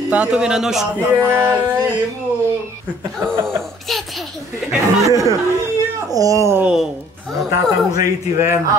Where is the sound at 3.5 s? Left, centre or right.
Centre.